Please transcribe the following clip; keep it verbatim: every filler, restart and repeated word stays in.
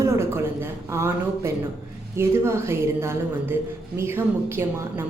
நம்மளோட குழந்த ஆணோ பெண்ணோ எதுவாக இருந்தாலும் வந்து மிக முக்கியமாக.